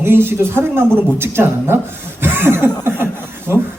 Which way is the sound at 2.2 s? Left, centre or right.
Right.